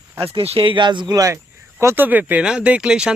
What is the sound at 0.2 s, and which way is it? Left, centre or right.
Speech, right.